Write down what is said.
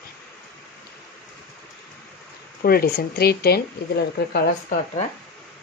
Full design 310. இதில் இருக்கிற colours காட்டுறேன்.